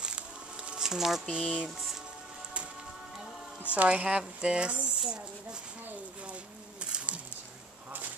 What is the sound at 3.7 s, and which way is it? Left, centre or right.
Speech, right.